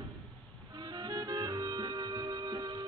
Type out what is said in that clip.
(no speech)